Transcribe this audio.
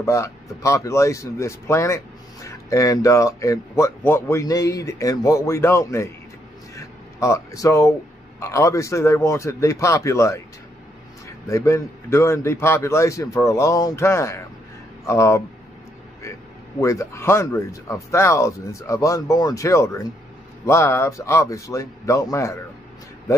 About the population of this planet and what we need and what we don't need. So obviously they want to depopulate. They've been doing depopulation for a long time, with hundreds of thousands of unborn children. Lives obviously don't matter.